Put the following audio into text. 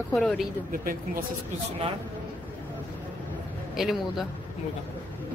Colorido. Depende de como você se posicionar. Ele muda. Muda.